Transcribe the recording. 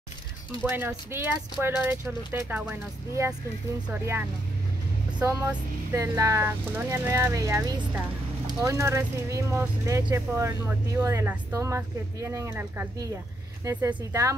Buenos días, pueblo de Choluteca. Buenos días, Quintín Soriano. Somos de la colonia Nueva Bellavista. Hoy no recibimos leche por el motivo de las tomas que tienen en la alcaldía. Necesitamos.